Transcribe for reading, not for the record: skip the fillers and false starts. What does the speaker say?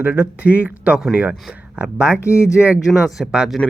ঠিক তখনই হয়। আর বাকি যে একজন আছে পাঁচজনের।